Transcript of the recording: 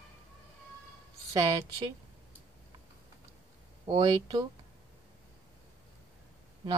7, 8,